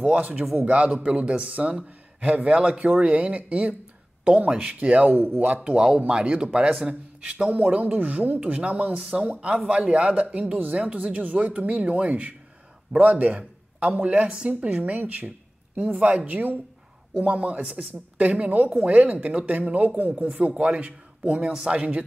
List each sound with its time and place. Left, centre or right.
0.0 s speech: right
5.8 s a man's voice: centre